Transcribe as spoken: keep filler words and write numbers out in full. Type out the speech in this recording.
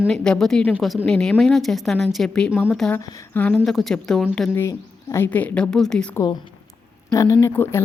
దెబ్బతీయడం కోసం నేనేమైనా చేస్తానని చెప్పి మమత ఆనందకు చెప్తూ ఉంటుంది. అయితే డబ్బులు తీసుకో, అనన్యకు.